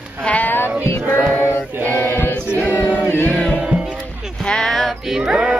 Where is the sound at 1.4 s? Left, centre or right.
Left.